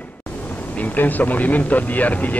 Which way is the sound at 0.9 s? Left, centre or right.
Left.